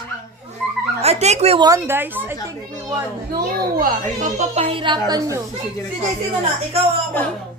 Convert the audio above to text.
I think we won, guys. I think we won. No! Papapahirapan nyo. Si JC na lang. Ikaw o ako?